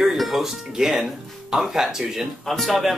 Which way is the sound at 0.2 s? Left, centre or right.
Centre.